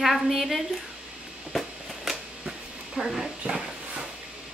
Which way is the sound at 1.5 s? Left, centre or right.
Centre.